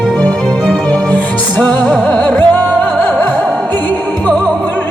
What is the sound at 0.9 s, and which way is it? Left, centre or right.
Music, centre.